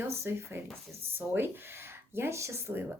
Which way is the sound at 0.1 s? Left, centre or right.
Right.